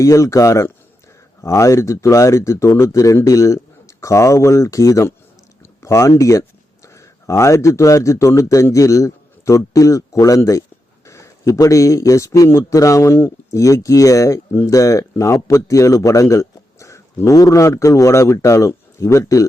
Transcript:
தையல்காரன், 1992இல் காவல் கீதம், பாண்டியன், 1995இல் தொட்டில் குழந்தை. இப்படி எஸ்பி முத்துராமன் இயக்கிய இந்த 47 படங்கள் 100 நாட்கள் ஓடாவிட்டாலும் இவற்றில்